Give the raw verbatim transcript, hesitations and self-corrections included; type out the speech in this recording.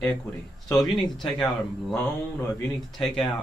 Equity. So if you need to take out a loan or if you need to take out